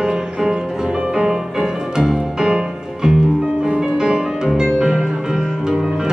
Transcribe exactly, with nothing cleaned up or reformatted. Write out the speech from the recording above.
(no speech)